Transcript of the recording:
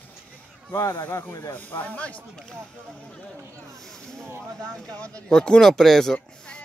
Guarda, guarda come deve fare. Qualcuno ha preso.